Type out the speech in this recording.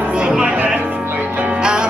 Something like that.